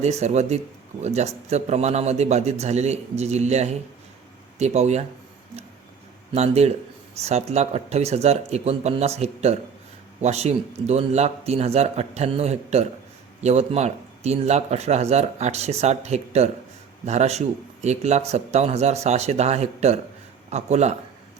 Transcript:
सर्वाधिक जास्त प्रमाणामध्ये बाधित झालेले जे जिल्हे आहे ते पाहूया. Nanded 7,28,049 hectare, Washim 2,03,098 hectare, Yavatmal 3,18,860 hectare, Dharashiv 1,57,610 hectare, Akola.